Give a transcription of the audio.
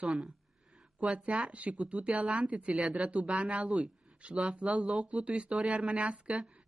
Cu atsea shi cu tuti alanti tsi li adrã tu bana a lui, sh-lu aflã loclu tu istoria armãneascã.